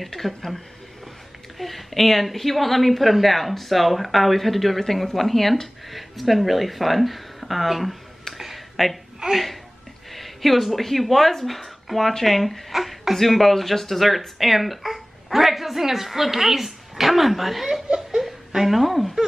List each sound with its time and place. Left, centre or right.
0.0 s a woman's voice: centre
1.6 s a woman's voice: centre
17.9 s laughter: right
18.6 s a woman's voice: centre